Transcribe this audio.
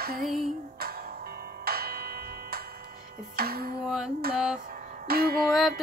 Hey, if you want love, you gon' have to.